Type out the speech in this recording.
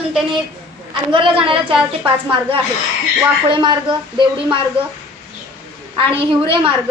त्यांनी अनगरला जाणाऱ्या 4 ते 5 मार्ग आहेत. वाफळे मार्ग, देवडी मार्ग आणि हिवरे मार्ग.